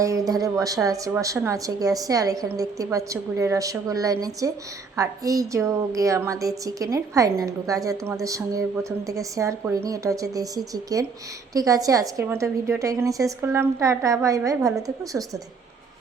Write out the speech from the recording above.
এই ধারে বসানো আছে গ্যাসে। আর এখানে দেখতে পাচ্ছ গুড়ের রসগোল্লা এনেছে। আর এই যে আমাদের চিকেনের ফাইনাল লুক, আজ আর তোমাদের সঙ্গে প্রথম থেকে শেয়ার করিনি, এটা হচ্ছে দেশি চিকেন। ঠিক আছে, আজকের মতো ভিডিওটা এখানে শেষ করলাম। Tata, bye bye, ভালো থেকো, সুস্থ থেকো।